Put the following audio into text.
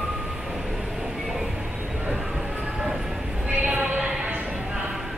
고객 여러분 안녕하십니까?